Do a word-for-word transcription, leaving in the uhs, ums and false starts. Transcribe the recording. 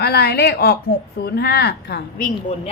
อะไรเลขออกหกศูนย์ห้าค่ะ วิ่งบน